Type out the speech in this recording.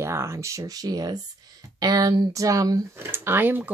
Yeah, I'm sure she is. And I am